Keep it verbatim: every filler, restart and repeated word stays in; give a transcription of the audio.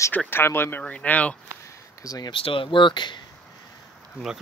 Strict time limit right now, because I am still at work. I'm not